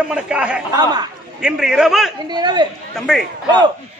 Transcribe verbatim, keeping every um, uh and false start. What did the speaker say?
அம்மனுக்காக இன்று இரவு இன்று இரவு தம்பி.